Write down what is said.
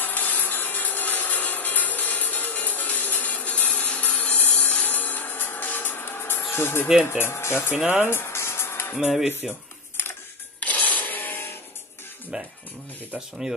Suficiente, que al final me vicio. Venga, vamos a quitar sonido.